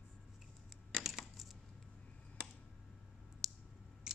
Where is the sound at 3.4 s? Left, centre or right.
Centre.